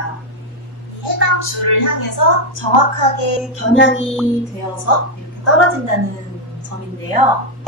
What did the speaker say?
해당 줄을 향해서 정확하게 겨냥이 되어서 이렇게 떨어진다는 점인데요.